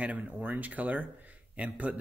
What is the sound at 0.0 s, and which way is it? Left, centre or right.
Speech, right.